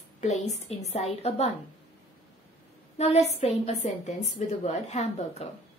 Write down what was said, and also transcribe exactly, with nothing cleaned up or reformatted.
placed inside a bun. Now let's frame a sentence with the word hamburger.